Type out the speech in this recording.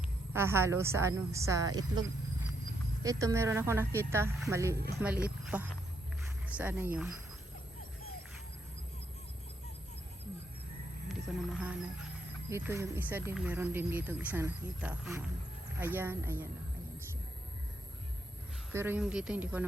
Hahalo sa ano, sa itlog. Ito meron ako nakita, maliit pa. Saan na yun? Hindi ko na mahanap. Dito yung isa din, meron din dito isang nakita akong ano. Ayan, ayan, ayan siya. Pero yung dito hindi ko na